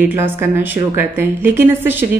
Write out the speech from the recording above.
weight loss करना शुरू करते हैं, लेकिन इससे शरीर